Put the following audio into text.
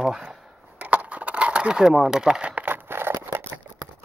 Tukemaan tota.